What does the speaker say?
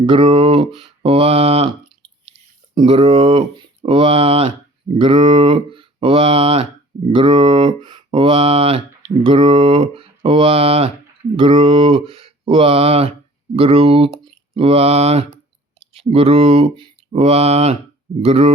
Guru, Waheguru, Waheguru, Waheguru, Waheguru, Waheguru, Waheguru, Waheguru, Waheguru.